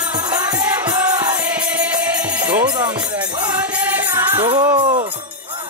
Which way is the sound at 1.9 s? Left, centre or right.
Centre.